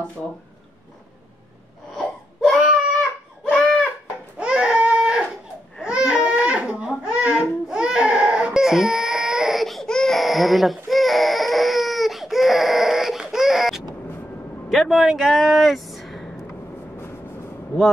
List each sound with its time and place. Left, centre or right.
2.0 s crying: centre
4.4 s baby cry: centre
5.8 s crying: centre
6.9 s a sound: centre
7.6 s baby cry: centre
9.8 s baby cry: centre
10.1 s baby cry: centre
14.7 s a sound: centre